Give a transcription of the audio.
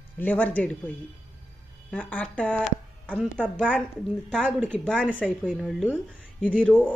Liver చెడిపోయి. అట్టా అంత తాగుడికి బానిస అయిపోయిన వాళ్ళు ఇది.